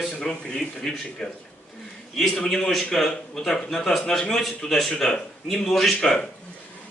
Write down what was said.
Синдром прилипшей пятки. Если вы немножечко вот так вот на таз нажмете туда-сюда, немножечко,